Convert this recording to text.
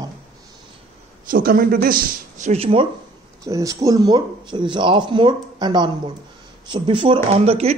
So coming to this switch mode, so this is cool mode, so this is off mode and on mode. So before on the kit,